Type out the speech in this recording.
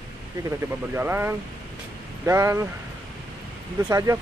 Oke, kita coba berjalan dan tentu saja.